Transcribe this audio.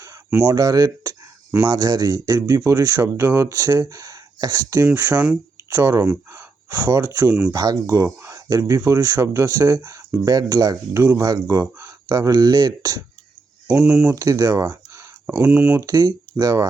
Moderate মাঝারি, এর বিপরীত শব্দ হচ্ছে এক্সট্রিম চরম। ফরচুন ভাগ্য, এর বিপরীত শব্দ হচ্ছে ব্যাড লাক দুর্ভাগ্য। তারপরে লেট অনুমতি দেওয়া, অনুমতি দেওয়া।